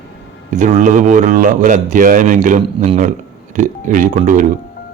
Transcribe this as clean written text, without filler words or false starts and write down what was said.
ഇതിലുള്ളതുപോലുള്ള ഒരധ്യായമെങ്കിലും നിങ്ങൾ എഴുതിക്കൊണ്ടുവരൂ.